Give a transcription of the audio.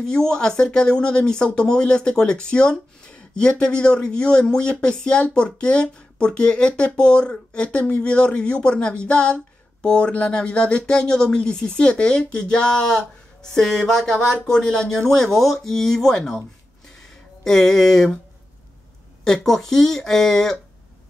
Review acerca de uno de mis automóviles de colección. Y este video review es muy especial, ¿por qué? Porque este es mi video review por Navidad, por la Navidad de este año 2017, que ya se va a acabar con el año nuevo. Y bueno, escogí